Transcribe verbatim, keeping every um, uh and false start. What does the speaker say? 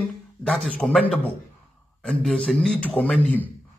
That is commendable and there's a need to commend him.